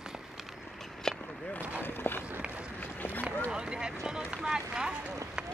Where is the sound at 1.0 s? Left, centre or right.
Centre.